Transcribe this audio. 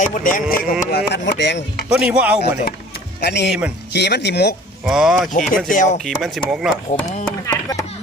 มดแดงใส่ข้าวคั่วคั่นมดแดง ตัวนี้บ่เอาบ่นี่ อันนี้ มัน ขี่มันสิมก อ๋อ ขี่มันสิหมก ขี่มันสิหมกเนาะ ผม